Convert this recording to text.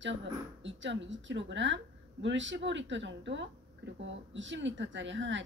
2.2kg, 물 15리터 정도, 그리고 20리터짜리 항아리.